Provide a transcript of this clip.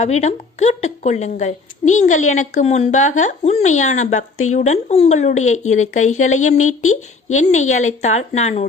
அவிடம் கேட்டுக்கொள்ளுங்கள். நீங்கள் எனக்கு முன்பாக உண்மையான பக்தியுடன் உங்களுடைய இரு கைகளையும் நீட்டி என்னை அழைத்தால் நான்